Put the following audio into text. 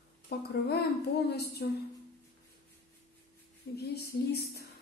Покрываем полностью весь лист.